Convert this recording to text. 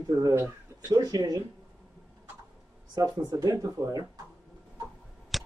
The search engine, substance identifier.